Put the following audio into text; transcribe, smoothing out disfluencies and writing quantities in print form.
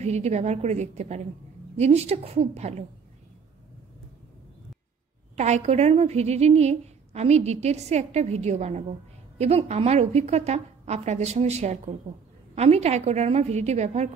Viride ব্যবহার করে দেখতে পারেন, জিনিসটা খুব ভালো। ট্রাইকোডার্মা ভিরিডি নিয়ে আমি ডিটেলসে একটা ভিডিও বানাবো এবং আমার অভিজ্ঞতা আপনাদের সঙ্গে শেয়ার করব। আমি ট্রাইকোডার্মা ভিরিডি ব্যবহার।